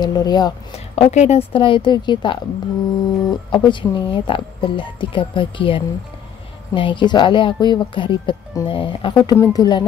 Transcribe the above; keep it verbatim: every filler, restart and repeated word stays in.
Lur, ya. Oke, dan setelah itu kita bu apa jenenge, tak belah tiga bagian. Nah, iki soalnya aku wegah ribet. Nah, aku demen dolanan.